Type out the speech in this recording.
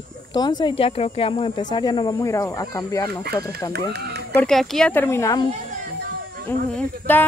Entonces ya creo que vamos a empezar, ya nos vamos a ir a cambiar nosotros también. Porque aquí ya terminamos.